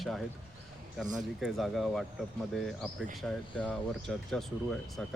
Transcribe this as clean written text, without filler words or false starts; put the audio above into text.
आहेत, त्यांना जी काही जागा वाटपमध्ये अपेक्षा आहे त्यावर चर्चा सुरू आहे.